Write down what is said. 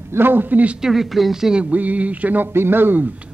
Laughing hysterically and singing, "We shall not be moved."